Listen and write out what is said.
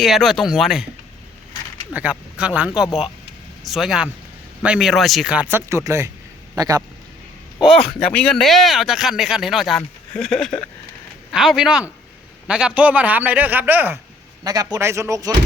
แอร์ด้วยตรงหัวนี่ นะครับ ข้างหลังก็เบาะ สวยงาม ไม่มีรอยฉีกขาดสักจุดเลยนะครับ โอ้อยากมีเงินเด้เอาจะขั้นได้ขั้นเห็นเนาะอาจารย์ เอาพี่น้อง นะครับโทรมาถามหน่อยเด้อครับเด้อนะครับผู้ใดสนอกสน